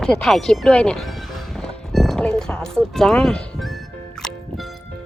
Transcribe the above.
เธอถ่ายคลิปด้วยเนี่ย เกรงขาสุดจ้า